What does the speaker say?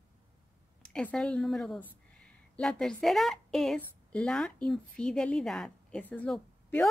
Ese era el número 2. La tercera es la infidelidad. Ese es lo peor.